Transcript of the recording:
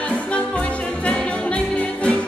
Man puišiem ceļu negriezīšu.